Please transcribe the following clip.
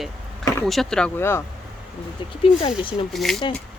갖고 오셨더라고요. 근데 이제 keeping장 계시는 분인데.